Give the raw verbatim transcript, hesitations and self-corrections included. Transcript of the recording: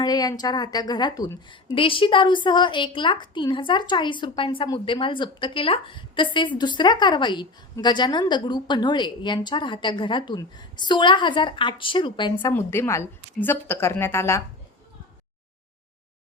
यांच्या राहत्या घरातून देशी दारूसह एक लाख तीन हजार चाळीस रुपयांचा मुद्देमाल जप्त केला. तसेच दुसऱ्या कारवाईत गजानन दगडू पन्होळे यांच्या राहत्या घरातून सोळा हजार आठशे रुपयांचा मुद्देमाल जप्त करण्यात आला.